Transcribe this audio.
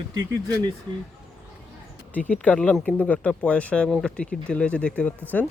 Ticket যে নিছি, ticket কাটলাম, কিন্তু একটা পয়সা এবং একটা টিকিট দিলে যে দেখতে পাচ্ছেন।